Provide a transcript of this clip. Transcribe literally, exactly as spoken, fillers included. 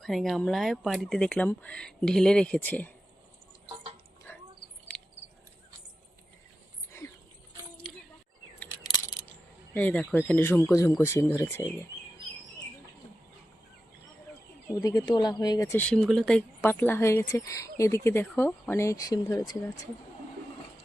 ওখানে গামলায় বাড়িতে দেখলাম ঢেলে রেখেছে। এই দেখো এখানে ঝুমকো ঝুমকো শিম ধরেছে। এই যে ওদিকে তোলা হয়ে গেছে শিমগুলো, তাই পাতলা হয়ে গেছে। এদিকে দেখো অনেক শিম ধরেছে গাছে।